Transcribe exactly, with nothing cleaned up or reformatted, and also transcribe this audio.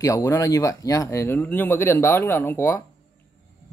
Kiểu của nó là như vậy nhá. Nhưng mà cái đèn báo lúc nào nó cũng có.